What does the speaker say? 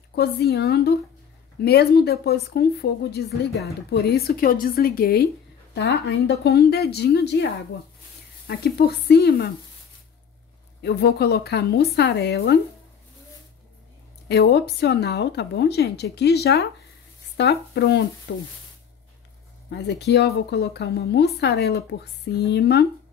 cozinhando, mesmo depois com o fogo desligado. Por isso que eu desliguei, tá? Ainda com um dedinho de água. Aqui por cima, eu vou colocar mussarela. É opcional, tá bom, gente? Aqui já está pronto. Mas aqui, ó, vou colocar uma mussarela por cima.